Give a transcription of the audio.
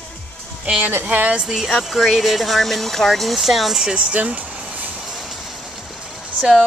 And it has the upgraded Harman Kardon sound system. So